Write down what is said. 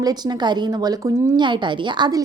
ഓംലെറ്റിനൊക്കെ അരിയുന്ന പോലെ കുഞ്ഞായിട്ട് അരിയുക. അതിൽ